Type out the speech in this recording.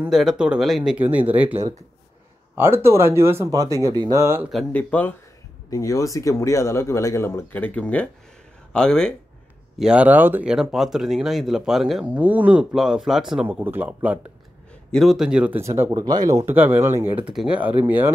இந்த இடத்தோட விலை இன்றைக்கி வந்து இந்த ரேட்டில் இருக்குது. அடுத்த ஒரு 5 வருஷம் பார்த்தீங்க அப்படின்னா கண்டிப்பாக நீங்கள் யோசிக்க முடியாத அளவுக்கு விலைகள் நம்மளுக்கு கிடைக்குங்க. ஆகவே யாராவது இடம் பார்த்துருந்தீங்கன்னா இதில் பாருங்கள், 3 ஃப்ளாட்ஸ் நம்ம கொடுக்கலாம். ஃப்ளாட் 25 25 சென்டாக கொடுக்கலாம். இல்லை ஒட்டுக்கா வேணாலும் நீங்கள் எடுத்துக்கோங்க. அருமையான.